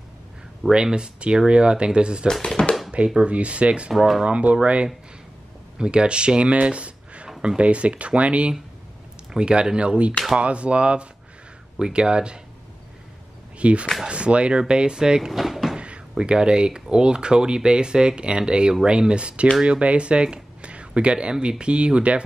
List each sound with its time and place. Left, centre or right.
0.7 s speech: centre
0.9 s speech: right
2.4 s a sound: left
3.2 s speech: right
13.6 s speech: right
15.3 s drawer open or close: centre
15.8 s speech: right